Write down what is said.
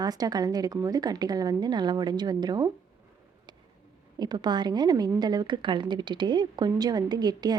லாஸ்ட்டாக கலந்து எடுக்கும்போது கட்டிகள் வந்து நல்லா உடஞ்சி வந்துடும். இப்போ பாருங்கள், நம்ம இந்த அளவுக்கு கலந்து விட்டுட்டு கொஞ்சம் வந்து கெட்டியாக.